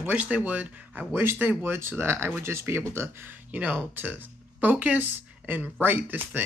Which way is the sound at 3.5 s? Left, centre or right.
Right.